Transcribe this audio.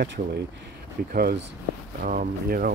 Naturally, because you know,